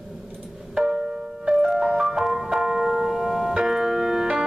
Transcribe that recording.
(no speech)